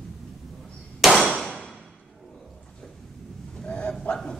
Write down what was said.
Hebat lu.